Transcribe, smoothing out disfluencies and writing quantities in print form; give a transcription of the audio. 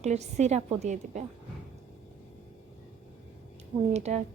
Chocolate সিরাপও দিয়ে দিবে। উনি এটা।